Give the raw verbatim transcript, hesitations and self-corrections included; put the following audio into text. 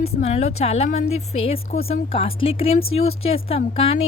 మనలో చాలామంది ఫేస్ కోసం costly creams use చేస్తాం, కానీ.